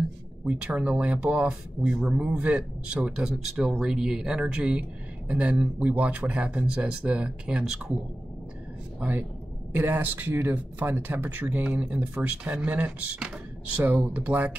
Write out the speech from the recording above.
We turn the lamp off, we remove it so it doesn't still radiate energy, and then we watch what happens as the cans cool. All right. It asks you to find the temperature gain in the first 10 minutes. So the black